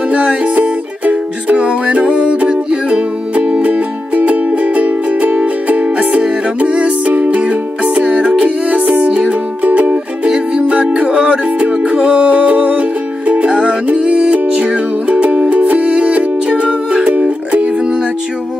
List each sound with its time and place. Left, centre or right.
0.1 s music: right
10.2 s music: right